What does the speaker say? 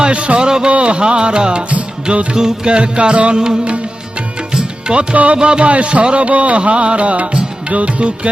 সর্বহারা যৌতুকের কারণ, কত বাবায় সর্বহারা যৌতুকের।